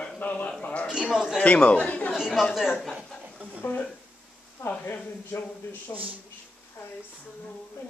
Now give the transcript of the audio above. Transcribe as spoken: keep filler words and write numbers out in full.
I like my hair. Chemotherapy. Chemo. Chemotherapy. But I have enjoyed this so much. Praise the Lord.